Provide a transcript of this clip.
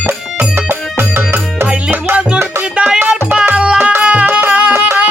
লাইলি মজনুর বিদায়ের পালা।